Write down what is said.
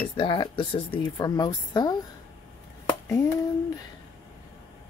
Is that. This is the Formosa, and